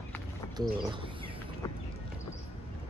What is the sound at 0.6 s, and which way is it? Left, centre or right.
Speech, centre.